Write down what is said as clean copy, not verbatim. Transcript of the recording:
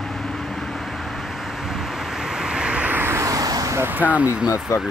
About time these motherfuckers.